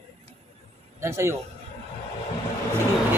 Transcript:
Dahil sa'yo. Sige.